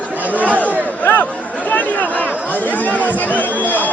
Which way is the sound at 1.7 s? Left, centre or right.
Left.